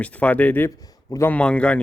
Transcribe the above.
İstifadə edib. Burada manqani.